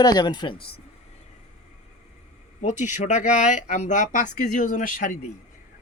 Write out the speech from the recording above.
যাবেন ফ্রেন্ডস। 2500 টাকায় আমরা 5 কেজি ওজনের শাড়ি দিই।